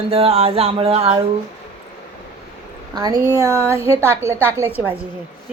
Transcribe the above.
जांभळं, आळू आणि हे टाकल्याची भाजी हे.